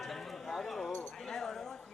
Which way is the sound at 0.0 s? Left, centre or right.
Centre.